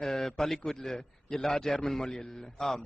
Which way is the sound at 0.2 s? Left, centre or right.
Centre.